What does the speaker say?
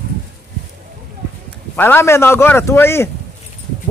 Vai lá, menor, agora, tu aí.